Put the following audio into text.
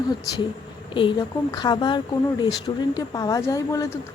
হচ্ছে। এই রকম খাবার কোনো রেস্টুরেন্টে পাওয়া যায় বলে তো।